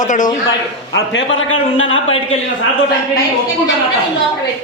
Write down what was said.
పోతాడు. ఆ పేపర్ల కాడ ఉన్నానా, బయటికి వెళ్ళిన సార్ తోటి అంటే నేను ఒప్పుకుంటానా? లోపల పెట్టు.